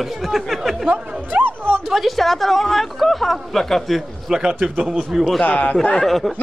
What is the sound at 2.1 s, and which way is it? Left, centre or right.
Speech, centre.